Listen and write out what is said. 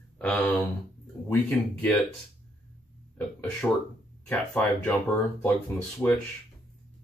We can get a short Cat5 jumper plugged from the switch.